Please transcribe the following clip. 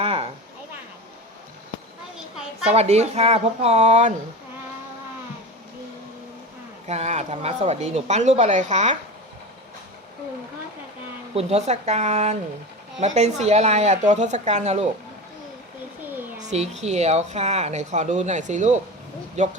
บ๊ายบาย ไม่มีใคร สวัสดีค่ะพบพร สวัสดีค่ะ ค่ะธรรมะสวัสดีหนูปั้นรูปอะไรคะ คุณข้อสการ คุณทศกัณฐ์มันเป็นสีอะไรอ่ะตัวทศกัณฐ์นะลูก สีเขียว สีเขียวค่ะไหนขอดูหน่อยสิลูก ยก